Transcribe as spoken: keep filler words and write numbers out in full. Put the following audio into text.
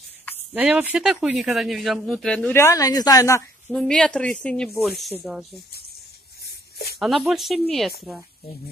Да я вообще такую никогда не видела нутрия. Ну реально, я не знаю, на ну метр, если не больше даже. Она больше метра. Угу.